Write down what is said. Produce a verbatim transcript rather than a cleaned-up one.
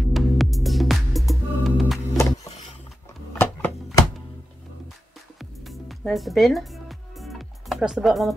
There's the bin. Press the button on the